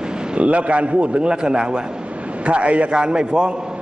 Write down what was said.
แล้วการพูดถึงลักษณะว่า ถ้าอัยการไม่ฟ้อง